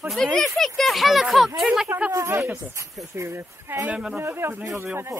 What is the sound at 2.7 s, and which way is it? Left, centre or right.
Speech, right.